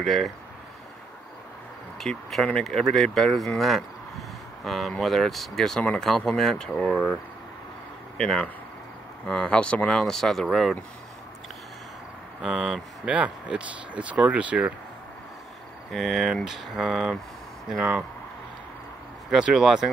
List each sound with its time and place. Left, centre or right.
0.0 s speech: centre
2.0 s speech: centre
6.8 s speech: centre
8.2 s speech: centre
12.4 s speech: centre
15.9 s speech: centre
19.3 s speech: centre